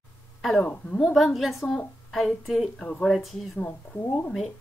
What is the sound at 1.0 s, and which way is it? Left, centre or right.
A woman's voice, centre.